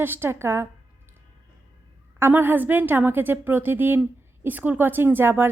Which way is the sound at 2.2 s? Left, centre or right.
Right.